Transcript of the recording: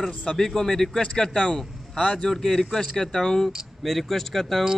सभी को मैं रिक्वेस्ट करता हूँ, हाथ जोड़ के रिक्वेस्ट करता हूँ, मैं रिक्वेस्ट करता हूँ।